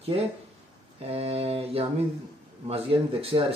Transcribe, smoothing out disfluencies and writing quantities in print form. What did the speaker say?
Και για να μην μας βγαίνει δεξιά.